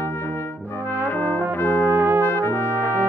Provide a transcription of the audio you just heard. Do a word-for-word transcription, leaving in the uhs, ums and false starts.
(no speech)